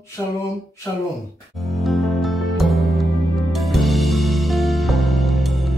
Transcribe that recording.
Shalom, shalom.